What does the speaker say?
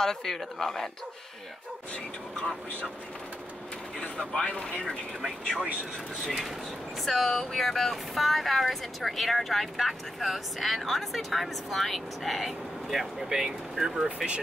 Lot of food at the moment. Yeah. To accomplish something. It is the vital energy to make choices and decisions. So we are about 5 hours into our 8-hour drive back to the coast, and honestly, time is flying today. Yeah, we're being uber efficient.